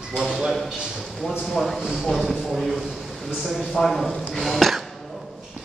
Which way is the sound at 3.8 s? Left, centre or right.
Centre.